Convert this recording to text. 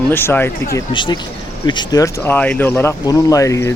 Şahitlik etmiştik. 3-4 aile olarak bununla ilgili.